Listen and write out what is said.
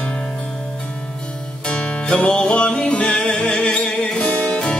He moani nei.